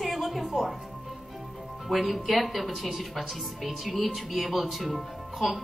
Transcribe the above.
Are you looking for? When you get the opportunity to participate, you need to be able to